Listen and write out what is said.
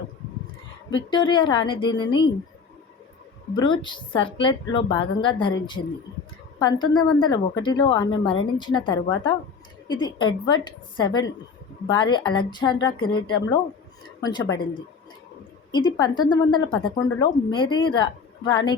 Victoria రాణి దీనిని brooch సర్క్లెట్ లో భాగంగా ధరించింది. 1901లో ఆమె మరణించిన తరువాత ఇది ఎడ్వర్డ్ సెవెన్ భార్య అలెగ్జాండ్రా కిరీటంలో ఉంచబడింది. ఇది 1911లో మేరీ రాణి.